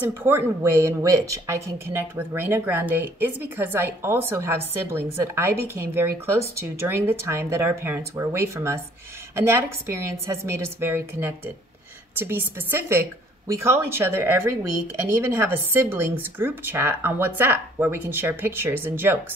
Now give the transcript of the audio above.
Important way in which I can connect with Reyna Grande is because I also have siblings that I became very close to during the time that our parents were away from us, and that experience has made us very connected. To be specific, we call each other every week and even have a siblings group chat on WhatsApp where we can share pictures and jokes.